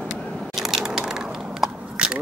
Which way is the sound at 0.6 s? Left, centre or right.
Centre.